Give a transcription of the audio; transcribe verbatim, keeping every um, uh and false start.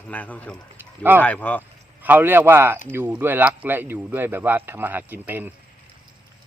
นะท่านผู้ชม อยู่ได้เพราะ เขาเรียกว่าอยู่ด้วยรักและอยู่ด้วยแบบว่าทำมาหากินเป็น